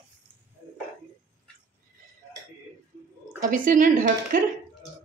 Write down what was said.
अब इसे ना ढक कर।